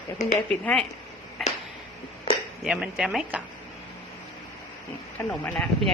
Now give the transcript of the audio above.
เดี๋ยวคุณยายปิดให้ เดี๋ยวมันจะไม่กลับ ขนมอะนะคุณยาย